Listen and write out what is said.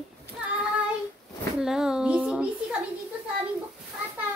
Hi! Hello. Busy-busy kami dito sa aming bukata.